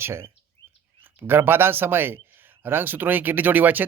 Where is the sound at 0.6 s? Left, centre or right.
Right.